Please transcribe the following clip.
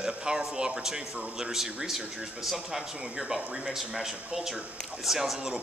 A powerful opportunity for literacy researchers, but sometimes when we hear about remix or mashup culture, it sounds a little